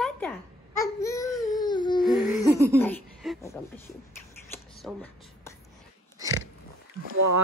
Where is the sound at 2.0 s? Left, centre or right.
Centre.